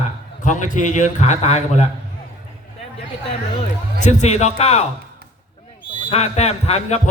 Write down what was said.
ของกระชียืนขาตายกันหมดแล้ว แต้มเดี๋ยวปิดแต้มเลย 14-9 5 แต้มทันครับ